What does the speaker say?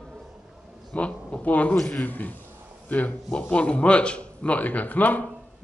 Mo, ba Paul wan rung sha UDP. Te Bah Paul u merge noh ïa ka KHNAM